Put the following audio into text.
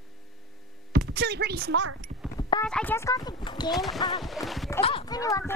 Actually pretty smart. Guys, I just got the game. It's the new update.